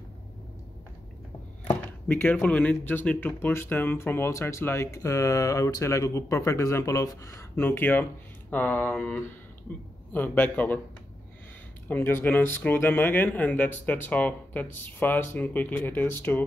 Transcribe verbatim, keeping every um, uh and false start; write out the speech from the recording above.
Be careful, we need just need to push them from all sides, like, uh, I would say like a good perfect example of Nokia um, uh, back cover. I'm just gonna screw them again, and that's, that's how that's fast and quickly it is to.